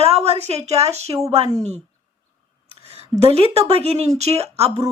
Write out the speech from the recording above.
वर्षेच्या शिवबांनी दलित भगिनींची अब्रू.